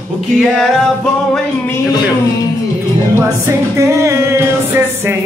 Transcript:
O que era bom em mim, tua sentença é sem.